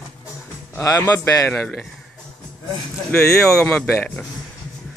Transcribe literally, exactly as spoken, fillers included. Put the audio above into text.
Hayi, Mabena loyi. Loyi hi yena wa ka Mabena.